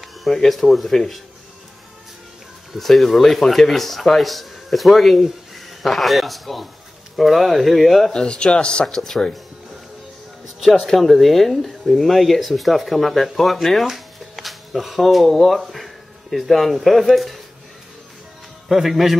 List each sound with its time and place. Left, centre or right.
0.0 s a sound: centre
0.4 s speech: centre
2.7 s speech: centre
8.1 s speech: centre
8.8 s speech: centre
10.6 s speech: centre
18.7 s speech: centre